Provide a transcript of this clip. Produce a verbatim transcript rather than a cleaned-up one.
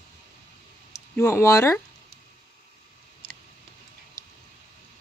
You want water?